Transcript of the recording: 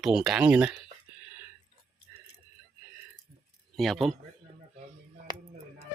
ตรงกลางอยู่นะ เนี่ยผม